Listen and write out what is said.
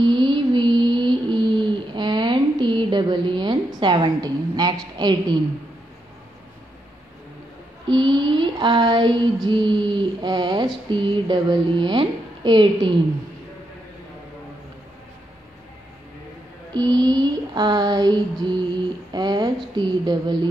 E V E N T E N 17. Next 18. E I G H T E N 18. E I G H T E.